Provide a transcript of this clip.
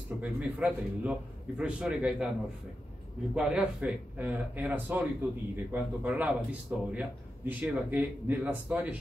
Per me fratello, il professore Gaetano Arfè, il quale Arfè era solito dire, quando parlava di storia, diceva che nella storia ci